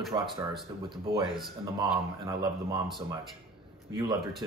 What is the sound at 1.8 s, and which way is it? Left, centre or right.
Speech, centre.